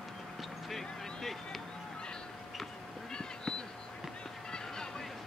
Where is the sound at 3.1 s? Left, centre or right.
Left.